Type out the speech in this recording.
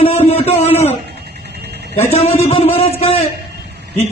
होणार, मोठं होणार. त्याच्यामध्ये पण बरंच काय.